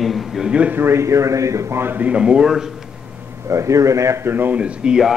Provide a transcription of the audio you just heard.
Eleutherie Irénée du Pont de Nemours, hereinafter known as EI.